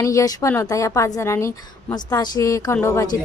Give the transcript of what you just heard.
आणि यश पण होता. या 5 जणांनी मस्त अशी खंडोबाची.